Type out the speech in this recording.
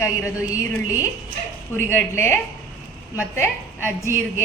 ಆಗಿರೋದು ಈರುಳ್ಳಿ, ಹುರಿಗಡಲೆ ಮತ್ತು ಜೀರಿಗೆ.